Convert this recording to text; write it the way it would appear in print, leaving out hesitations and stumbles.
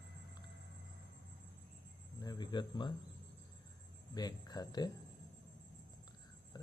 અને વિગતમાં બેંક ખાતે.